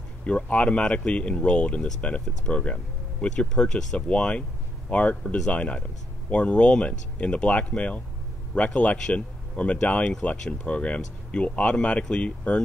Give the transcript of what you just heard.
You are automatically enrolled in this benefits program. With your purchase of wine, art, or design items, or enrollment in the Blackmail, Recollection, or Medallion Collection programs, you will automatically earn